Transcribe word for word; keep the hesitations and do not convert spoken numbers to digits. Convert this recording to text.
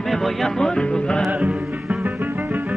Me voy a Portugal.